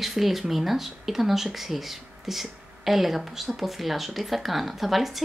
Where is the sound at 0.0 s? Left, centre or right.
Centre.